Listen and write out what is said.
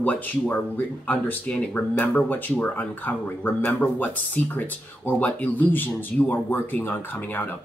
What you are understanding. Remember what you are uncovering. Remember what secrets or what illusions you are working on coming out of.